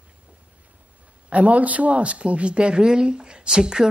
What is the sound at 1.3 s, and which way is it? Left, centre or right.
A man's voice, right.